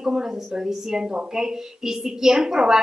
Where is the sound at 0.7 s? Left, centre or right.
Centre.